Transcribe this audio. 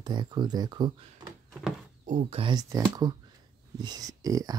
দেখো দেখো, ও গাইস দেখো, this is a.